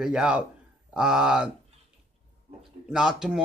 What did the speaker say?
Out. Not tomorrow.